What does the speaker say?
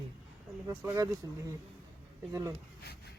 আমি ফেস লাগাই দিছেন দেখি। এই যে লোন।